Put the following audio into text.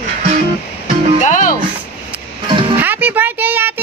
Go! Happy birthday, Ate.